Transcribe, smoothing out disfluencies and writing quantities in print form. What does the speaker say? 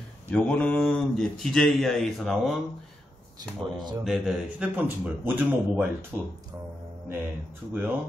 요거는 이제 DJI에서 나온 짐벌이죠? 네네, 휴대폰 짐벌 오즈모 모바일 2. 네, 2고요.